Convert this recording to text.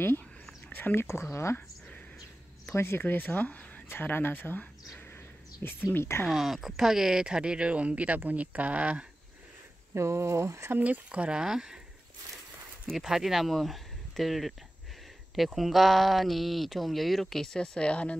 삼잎국화가 번식을 해서 자라나서 있습니다. 급하게 자리를 옮기다 보니까 요 삼잎국화랑 여기 바디나무들의 공간이 좀 여유롭게 있었어야 하는.